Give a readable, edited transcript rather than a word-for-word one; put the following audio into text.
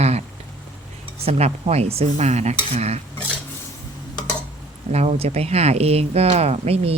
าท สำหรับหอยซื้อมานะคะ เราจะไปหาเองก็ไม่มี